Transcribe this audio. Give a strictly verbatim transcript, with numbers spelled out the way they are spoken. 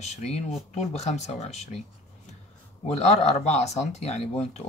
عشرين والطول بخمسة وعشرين، وال R أربعة سنتي يعني point.